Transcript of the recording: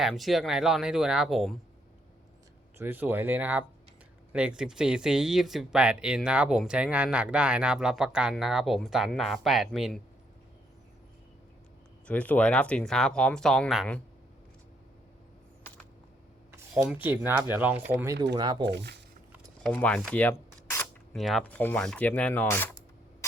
ถมเชือกไนล่อนให้ด้วยนะครับผม สวยๆเลยนะครับ เหล็ก 14 C 28 N นะครับผมใช้งานหนักได้นะครับ รับประกันนะครับผมสันหนา 8 มิล สวยๆนะครับสินค้าพร้อมซองหนัง คมกริบนะครับ เดี๋ยวลองคมให้ดูนะครับผม คมหวานเจี๊ยบนี่ครับ คมหวานเจี๊ยบแน่นอน